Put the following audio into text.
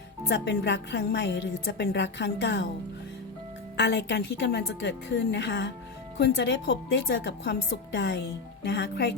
จะเป็นรักครั้งใหม่หรือจะเป็นรักครั้งเก่า อะไรกันที่กำลังจะเกิดขึ้นนะคะ คุณจะได้พบได้เจอกับความสุขใดนะคะใคร